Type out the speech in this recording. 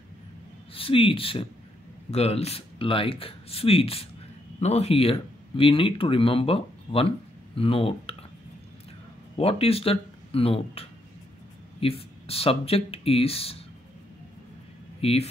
sweets. Girls like sweets. Now here we need to remember one note. What is that note? If subject is, if